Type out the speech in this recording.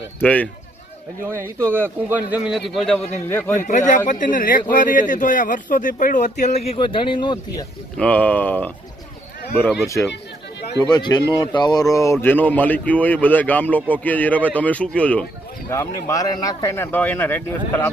જય. હજુ અહીંયા ઈ તો કુંભારની જમીન હતી, પ્રજાપતિની લેખવારી. પ્રજાપતિને લેખવારી હતી તો આ વર્ષોથી પડ્યું, અત્યાર લગી કોઈ ધણી નો થયા. હા, બરાબર છે. જો ભાઈ, જેનો ટાવર, જેનો માલિકી હોય એ બધા ગામ લોકો કહે છે. હીરાભાઈ, તમે શું કહો છો? ગામની બહાર નાખાય ને તો એના રેડિયસ ખરાબ.